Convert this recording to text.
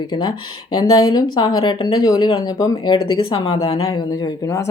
ചോദിക്കണേ. എന്തായാലും സാഹറേട്ടന്റെ ജോലി കളഞ്ഞപ്പം ഏട്ടത്തിക്ക് സമാധാനമായോ എന്ന് ചോദിക്കുന്നു. ആ.